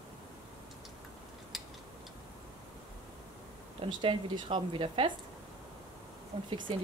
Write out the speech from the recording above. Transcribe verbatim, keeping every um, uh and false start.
Dann stellen wir die Schrauben wieder fest und fixieren die.